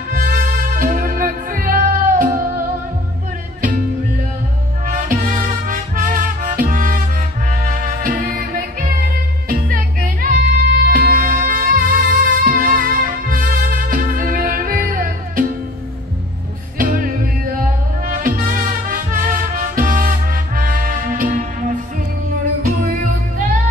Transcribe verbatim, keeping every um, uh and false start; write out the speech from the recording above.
Una acción particular. Si me quieren, se querrán. Si me olvidan, pues se olvidan. Más un orgullo.